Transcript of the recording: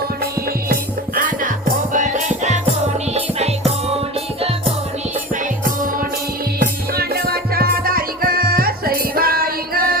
कोणी आता खोबऱ्याच्या कोणी बाई कोणी ग कोणी बाई कोणी. मांडवाच्या दारी ग सईबाई ग.